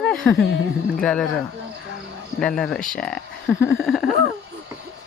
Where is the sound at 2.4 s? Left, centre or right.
Centre.